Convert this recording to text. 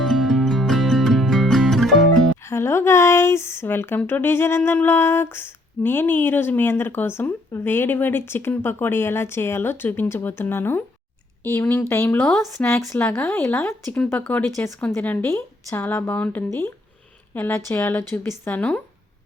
Hello guys, welcome to DJ Nandan vlogs. నేను ఈరోజు మీ అందరి కోసం వేడి వేడి చికెన్ పకోడీ ఎలా చేయాలో చూపించబోతున్నాను. ఈవినింగ్ టైంలో స్నాక్స్ లాగా ఇలా చికెన్ పకోడీ చేసుకొని తినండి, చాలా బాగుంటుంది. ఎలా చేయాలో చూపిస్తాను.